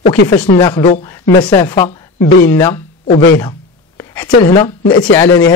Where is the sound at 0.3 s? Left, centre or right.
Centre.